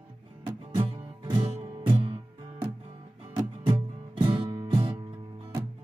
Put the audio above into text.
(no speech)